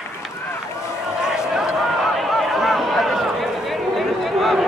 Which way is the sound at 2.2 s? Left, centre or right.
Centre.